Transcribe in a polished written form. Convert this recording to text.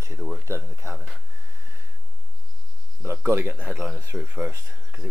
The work done in the cabin. But I've got to get the headliner through first, because it